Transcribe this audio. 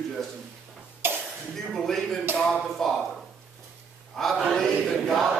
Justin. Do you believe in God the Father? I believe in God.